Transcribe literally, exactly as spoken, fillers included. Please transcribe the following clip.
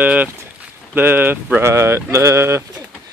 Left, left, right, left.